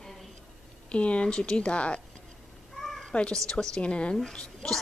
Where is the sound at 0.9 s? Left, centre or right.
Left.